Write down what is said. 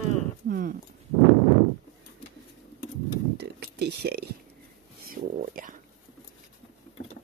Mm. Duktig tjej. Så ja.